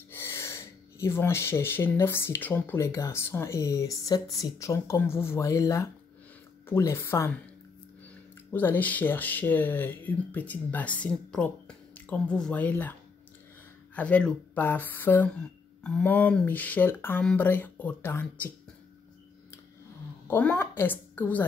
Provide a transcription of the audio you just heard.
Ils vont chercher 9 citrons pour les garçons et 7 citrons, comme vous voyez là, pour les femmes. Vous allez chercher une petite bassine propre, comme vous voyez là, avec le parfum Mont Michel Ambre Authentique. Comment est-ce que vous